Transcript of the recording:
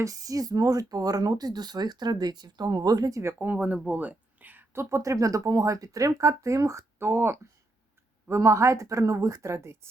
Всі зможуть повернутися до своїх традицій в тому вигляді, в якому вони були. Тут потрібна допомога і підтримка тим, хто вимагає тепер нових традицій.